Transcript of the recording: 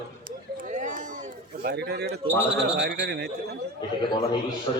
এটাকে বলা হয় ঈশ্বরের।